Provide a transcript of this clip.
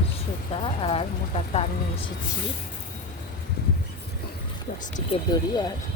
সুতা আর মোটা তার নিয়ে এসেছি, প্লাস্টিকের দড়ি আর।